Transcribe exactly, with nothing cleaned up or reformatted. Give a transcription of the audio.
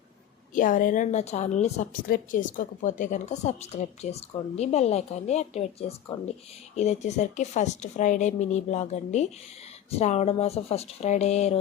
ఎవరైనా నా ఛానల్ని సబ్స్క్రైబ్ చేసుకోకపోతే కనుక సబ్స్క్రైబ్ చేసుకోండి, బెల్ ఐకాన్ని యాక్టివేట్ చేసుకోండి. ఇది వచ్చేసరికి first Friday mini blog అండి. శ్రావణ మాసం ఫస్ట్ ఫ్రైడే.